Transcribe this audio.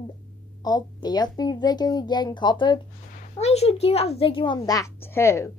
Obviously video getting covered. I should do a video on that too.